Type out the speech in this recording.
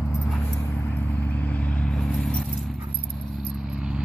(no speech)